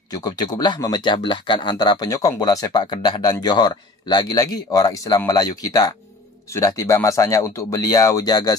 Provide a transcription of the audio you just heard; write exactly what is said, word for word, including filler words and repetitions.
Cukup-cukuplah memecah belahkan antara penyokong bola sepak Kedah dan Johor. Lagi-lagi orang Islam Melayu kita. Sudah tiba masanya untuk beliau jaga.